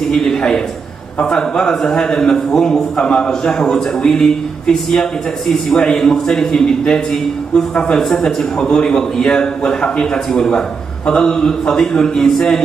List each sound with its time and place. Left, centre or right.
0.1 s a man's voice: centre
5.7 s a man's voice: centre